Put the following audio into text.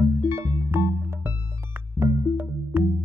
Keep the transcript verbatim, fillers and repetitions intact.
(no speech)